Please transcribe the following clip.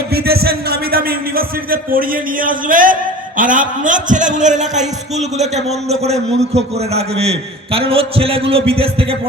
বিদেশের নামি দামি ইউনিভার্সিটিতে পড়িয়ে নিয়ে আসবে, আর আপনার ছেলেগুলোর এলাকায় স্কুলগুলোকে বন্ধ করে মূর্খ করে রাখবে। কারণ ওর ছেলেগুলো বিদেশ থেকে।